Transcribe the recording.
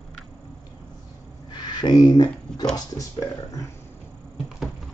Shayne Gostisbehere.